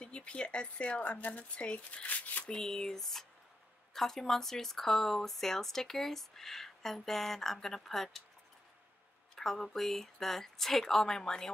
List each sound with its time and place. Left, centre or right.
0.0 s speech: left
2.4 s speech: centre
9.3 s speech: centre